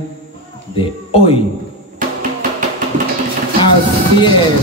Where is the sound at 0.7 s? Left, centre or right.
Centre.